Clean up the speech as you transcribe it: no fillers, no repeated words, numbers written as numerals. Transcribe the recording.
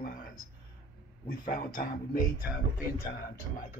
Lines. We found time, we made time within time to like.